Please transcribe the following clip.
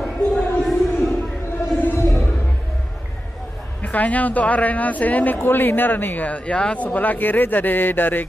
Ini kayaknya untuk arena sini ini kuliner nih ya. Sebelah kiri jadi dari